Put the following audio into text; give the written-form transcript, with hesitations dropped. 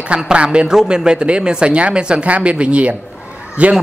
ខន្ធ5 មានរូប មានវេទនា មានសញ្ញា មានសង្ខារ មានវិញ្ញាណ។ យើង។